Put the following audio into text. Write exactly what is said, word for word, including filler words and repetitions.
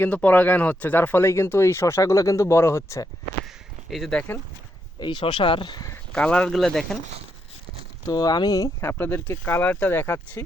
কিন্তু পরাগায়ন হচ্ছে, যার ফলে কিন্তু এই শশাগুলো কিন্তু বড় হচ্ছে। এই যে দেখেন, এই শশার কালারগুলো দেখেন। তো আমি আপনাদেরকে কালারটা দেখাচ্ছি।